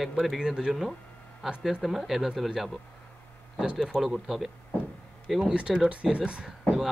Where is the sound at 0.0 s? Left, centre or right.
Centre.